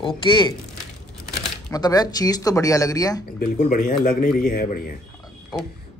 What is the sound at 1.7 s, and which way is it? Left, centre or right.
A man's voice, centre.